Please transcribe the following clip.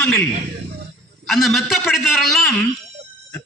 அந்த மெத்த படித்தவரெல்லாம்.